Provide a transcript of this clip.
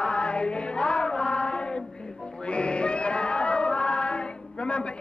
In our rhyme, sweet Adeline. Remember,